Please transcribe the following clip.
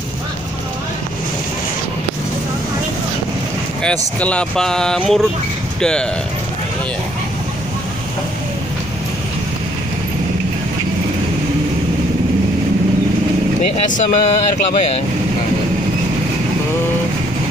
Es kelapa murda. Iya. Ini es sama air kelapa ya?